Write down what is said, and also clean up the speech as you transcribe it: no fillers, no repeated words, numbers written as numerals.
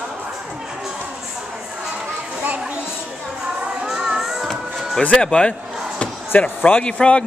What's that, bud? Is that a froggy frog?